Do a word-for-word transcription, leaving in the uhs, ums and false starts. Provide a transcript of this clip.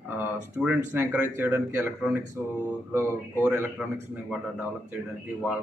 స్టూడెంట్స్ని ఎంకరేజ్ చేయడానికి, ఎలక్ట్రానిక్స్లో కోర్ ఎలక్ట్రానిక్స్ని వాళ్ళు డెవలప్ చేయడానికి వాళ్ళ.